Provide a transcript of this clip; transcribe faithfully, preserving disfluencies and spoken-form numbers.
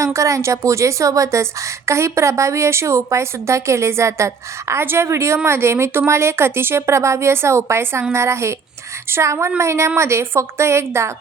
शंकरांच्या पूजेसोबतच काही प्रभावी असे उपायसुद्धा केले जातात. आज या व्हिडिओमध्ये मी तुम्हाला एक अतिशय प्रभावी असा उपाय सांगणार आहे. श्रावण महिन्यामध्ये फक्त एकदा.